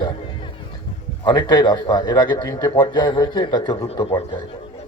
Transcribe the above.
অনেকটাই রাস্তা। এর আগে 3টে পর্যায়ে হয়েছে, এটা চতুর্থ পর্যায়ে।